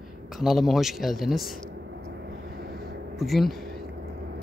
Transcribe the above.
Kanalıma hoş geldiniz. Bugün